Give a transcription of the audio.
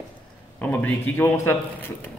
Vamos abrir aqui que eu vou mostrar.